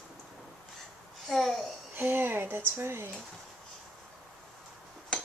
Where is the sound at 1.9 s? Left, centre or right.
Right.